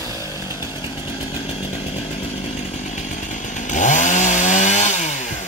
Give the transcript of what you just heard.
(no speech)